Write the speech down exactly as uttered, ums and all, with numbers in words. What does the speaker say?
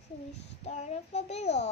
So we start off the build.